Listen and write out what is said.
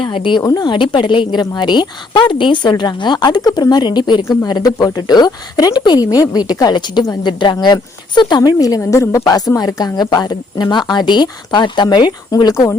அது ஒன்றும் அடிப்படலைங்கிற மாதிரி பார்வதி சொல்றாங்க. அதுக்கப்புறமா ரெண்டு பேருக்கு மருந்து போட்டுட்டு ரெண்டு பேரையுமே வீட்டுக்கு அழைச்சிட்டு வந்துடுறாங்க. ஸோ தமிழ் மேல வந்து ரொம்ப பாசமா இருக்காங்க நம்ம ஆதி. தமிழ், உங்களுக்கு ஒன்றும்